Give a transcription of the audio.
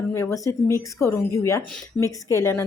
व्यवस्थित मिक्स करून घेऊया. मिक्स केल्यानंतर.